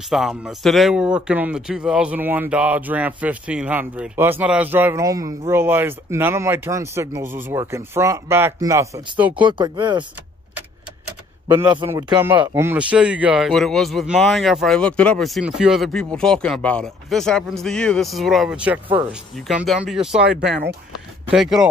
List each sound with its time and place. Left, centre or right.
0.1 s speech: centre
11.4 s a man's voice: centre
21.3 s a man's voice: centre